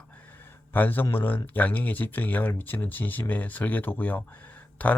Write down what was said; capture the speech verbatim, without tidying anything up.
반성문은 양형에 직접 영향을 미치는 진심의 설계도구요.